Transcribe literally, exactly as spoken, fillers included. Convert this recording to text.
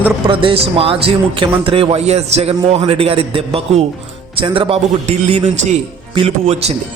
ఆంధ్రప్రదేశ్ మాజీ ముఖ్యమంత్రి వైఎస్ జగన్మోహన్ రెడ్డి గారి దెబ్బకు చంద్రబాబుకు ఢిల్లీ నుంచి పిలుపు వచ్చింది.